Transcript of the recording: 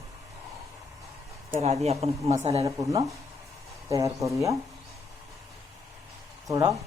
तर आधी आपण मसाल्याला पूर्ण तयार करूया थोडा.